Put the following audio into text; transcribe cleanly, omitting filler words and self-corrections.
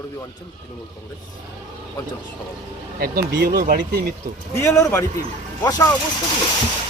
অঞ্চল তৃণমূল কংগ্রেস অঞ্চল সভাপতি। একদম বিএলওর বাড়িতেই মৃত্যু। বিএলওর বাড়িতেই বসা অবস্থাতেই।